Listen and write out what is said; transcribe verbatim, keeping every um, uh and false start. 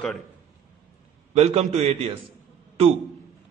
Welcome to A T S two.